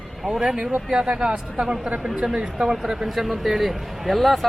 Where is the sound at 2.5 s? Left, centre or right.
Centre.